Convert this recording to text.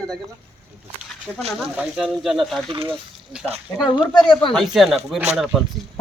దగ్గర చెప్పండి అన్న. పైసా నుంచి అన్న 30 కిలోస్ ఇంత. ఇక్కడ ఊరు పేరు చెప్పండి. పల్సి అన్న, కుబీర్ మండల పల్సి.